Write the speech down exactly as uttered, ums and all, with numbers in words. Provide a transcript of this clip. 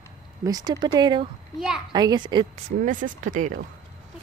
Mister Potato? Yeah. I guess it's Missus Potato.